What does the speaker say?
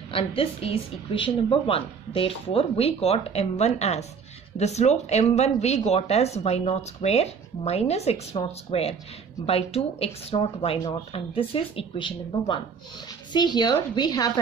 And this is equation number 1. Therefore, we got m1 as the slope m1 we got as y0 square minus x0 square by 2 x0 y0, and this is equation number 1. See here we have